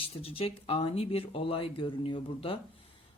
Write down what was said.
Değiştirecek ani bir olay görünüyor burada.